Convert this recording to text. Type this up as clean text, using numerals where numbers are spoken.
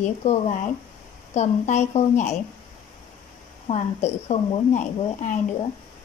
Phía cô gái, cầm tay cô nhảy. Hoàng tử không muốn nhảy với ai nữa.